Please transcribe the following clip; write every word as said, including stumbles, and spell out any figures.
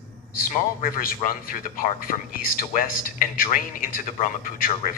Small rivers run through the park from east to west and drain into the Brahmaputra River.